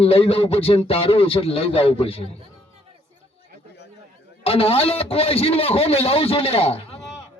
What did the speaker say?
લઈ જવું પડશે ને તારું હશે લઈ જવું પડશે. અને હાલ કોઈ સીન વાખો મેલાવું છું લ્યા.